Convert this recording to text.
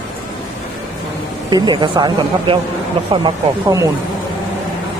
ปริ้นเอกสารก่อนครับเดี๋ยวแล้วค่อยมากรอกข้อมูล